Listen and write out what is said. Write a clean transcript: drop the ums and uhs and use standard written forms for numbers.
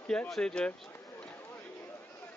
Yeah, see you, James.